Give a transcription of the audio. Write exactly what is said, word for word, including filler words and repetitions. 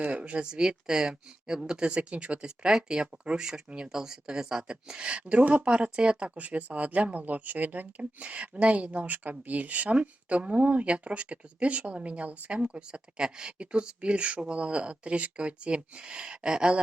Вже звідти буде закінчуватись проект, і я покажу, що ж мені вдалося дов'язати. Друга пара, це я також в'язала для молодшої доньки. В неї ножка більша, тому я трошки тут збільшувала, міняла схемку і все таке. І тут збільшувала трішки оці елементи.